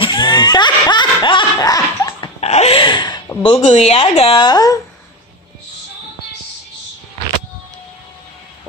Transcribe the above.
Booga Yaga.